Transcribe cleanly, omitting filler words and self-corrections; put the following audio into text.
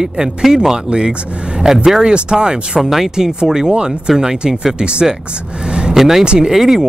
And Piedmont Leagues at various times from 1941 through 1956. In 1981,